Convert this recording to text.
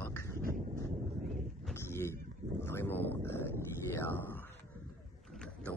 Qui est vraiment lié à.